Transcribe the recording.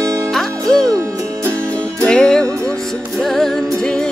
Ah, ooh, werewolves of London.